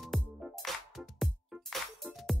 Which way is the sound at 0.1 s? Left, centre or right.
Centre.